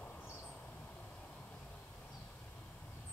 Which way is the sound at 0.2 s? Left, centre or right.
Left.